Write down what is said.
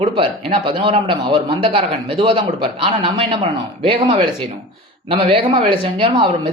கொடுப்பார். ஏன்னா 11ஆம் இடம் அவர் மந்தகாரகன், மெதுவாக தான் கொடுப்பார். ஆனால் நம்ம என்ன பண்ணணும்? வேகமாக வேலை செய்யணும். நம்ம வேகமாக வேலை செஞ்சோம்னா அவர்.